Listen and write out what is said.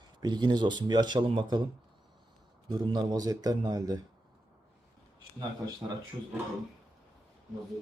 Bilginiz olsun. Bir açalım bakalım. Durumlar, vaziyetler ne halde? Şimdi arkadaşlar açıyoruz bakalım.